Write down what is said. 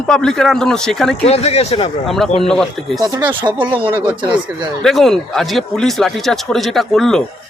পাবলিকের আন্দোলন, সেখানে কি? কোথা থেকে এসেছেন আপনারা? আমরা কোন্নগর থেকে এসেছি। কতটা সাফল্য মনে করছেন আজকের জায়গায়? দেখুন, আজকে পুলিশ লাঠিচার্জ করে যেটা করলো,